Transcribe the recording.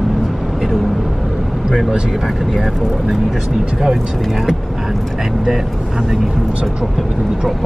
It'll realise that you're back at the airport, and then you just need to go into the app and end it, and then you can also drop it within the Dropbox.